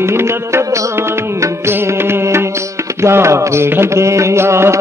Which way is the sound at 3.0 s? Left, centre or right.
Right.